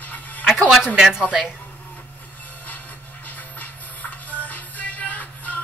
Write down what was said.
I could watch him dance all day.